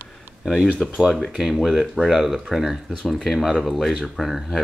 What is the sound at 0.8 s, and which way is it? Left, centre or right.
Speech, centre.